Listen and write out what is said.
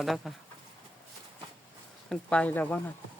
เด้อค่ะ มันไปแล้วบ้างนะ